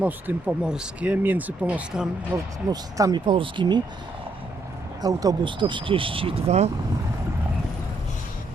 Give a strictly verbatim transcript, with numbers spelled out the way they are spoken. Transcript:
Mostem Pomorskie, między pomostami, mostami pomorskimi. Autobus sto trzydzieści dwa.